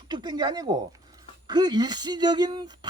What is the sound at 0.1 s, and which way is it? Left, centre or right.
Speech, centre.